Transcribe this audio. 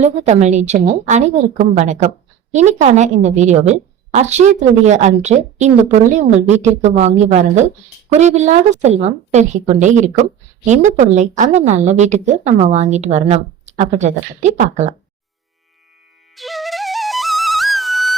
உலக தமிழ் நெஞ்சங்கள் அனைவருக்கும் வணக்கம். இன்னைக்கான இந்த வீடியோவில் அட்சய திருதியை அன்று இந்த பொருளை உங்கள் வீட்டிற்கு வாங்கி வாருங்கள், குறைவில்லாத செல்வம் பெருகிக் கொண்டே இருக்கும். எந்த பொருளை அந்த நல்ல வீட்டுக்கு நம்ம வாங்கிட்டு வரணும் அப்படின்றத பத்தி பார்க்கலாம்.